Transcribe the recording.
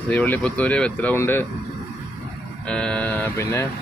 ശ്രീവില്ലിപുത്തൂർ, വെത്തലകുണ്ട്, പിന്നെ.